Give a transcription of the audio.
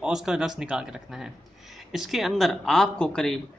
और उसका रस निकाल के रखना है। इसके अंदर आपको करीब